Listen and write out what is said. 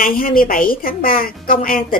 Ngày 27 tháng 3, Công an tỉnh.